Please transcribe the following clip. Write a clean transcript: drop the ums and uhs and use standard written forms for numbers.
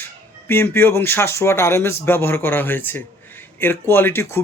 PMPO এবং 700 watt RMS ব্যবহার করা হয়েছে। এর কোয়ালিটি খুব।